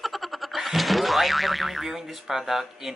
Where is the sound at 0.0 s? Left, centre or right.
Centre.